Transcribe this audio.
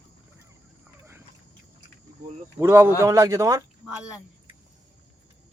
বুড়ো বাবু, কেমন লাগছে তোমার? ভালো লাগে।